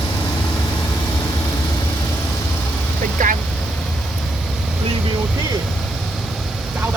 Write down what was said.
เป็นการ รีวิวที่ จะเอา